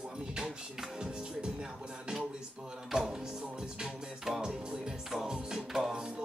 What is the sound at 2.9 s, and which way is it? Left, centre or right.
Music, centre.